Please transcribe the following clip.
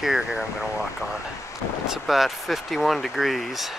Here I'm going to walk on. It's about 51 degrees.